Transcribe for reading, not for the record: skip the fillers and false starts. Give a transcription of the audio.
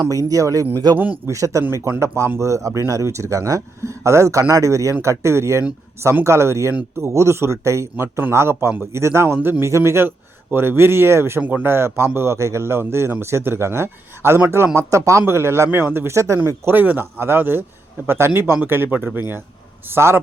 நம்ம இந்தியாவிலே மிகவும் விஷத்தன்மை கொண்ட பாம்பு அப்படின்னு அறிவிச்சிருக்காங்க. அதாவது கண்ணாடி விரியன், கட்டு விரியன், சமகால விரியன், ஊது சுருட்டை மற்றும் நாகப்பாம்பு, இதுதான் வந்து மிக மிக ஒரு வீரிய விஷம் கொண்ட பாம்பு வகைகளில் வந்து நம்ம சேர்த்துருக்காங்க. அது மட்டும் இல்லை, மற்ற பாம்புகள் எல்லாமே வந்து விஷத்தன்மை குறைவு தான். அதாவது இப்போ தண்ணி பாம்பு கேள்விப்பட்டிருப்பீங்க, சார.